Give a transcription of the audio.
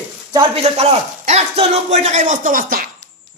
4 পিসের কালার 190 টাকায় বস্তা বস্তা।